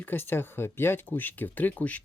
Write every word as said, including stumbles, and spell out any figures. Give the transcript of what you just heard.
Кількостях п'ять кущиків, три кущики.